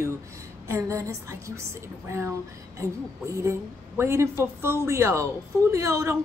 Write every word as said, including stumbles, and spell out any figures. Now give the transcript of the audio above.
And then it's like you sitting around and you waiting, waiting for Foolio. Foolio don't.